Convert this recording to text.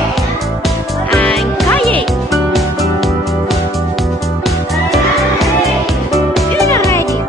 Un cahier. Une araignée.